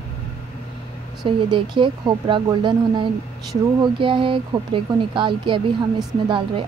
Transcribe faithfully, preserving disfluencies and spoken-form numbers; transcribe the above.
सो ये देखिए खोपरा गोल्डन होना शुरू हो गया है। खोपरे को निकाल के अभी हम इसमें डाल रहे हैं।